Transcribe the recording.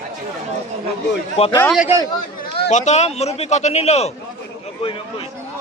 কত কত মুরব্বী কত নিল?